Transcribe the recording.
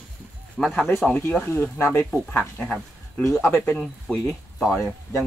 มันทำได้2วิธีก็คือนำไปปลูกผักนะครับ หรือเอาไปเป็นปุ๋ยต่อยัง